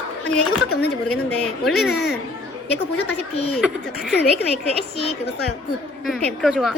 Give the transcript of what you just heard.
아니 왜 이것밖에 없는지 모르겠는데 원래는 얘 거 보셨다시피 저 같은 웨이크메이크 애쉬 그거 써요. 굿. 굿템. 그거 좋아.